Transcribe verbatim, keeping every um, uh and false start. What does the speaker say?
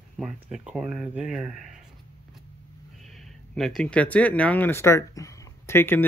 Mark the corner there. And I think that's it. Now I'm gonna start taking this.